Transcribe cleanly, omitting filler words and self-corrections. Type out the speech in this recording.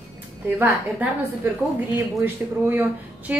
Tai va, ir dar nusipirkau grybų iš tikrųjų. Čia.